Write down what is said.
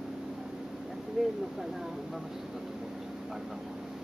休めるのかな。女の人だともっとあれなのかな。